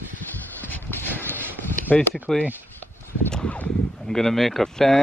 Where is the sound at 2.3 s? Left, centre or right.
Centre.